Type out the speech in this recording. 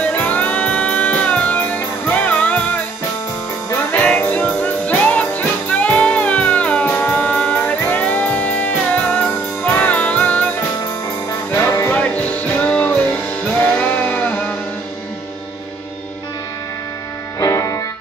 I cry when angels deserve to die. In my self-righteous suicide.